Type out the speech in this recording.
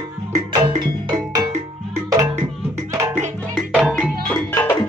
(no speech)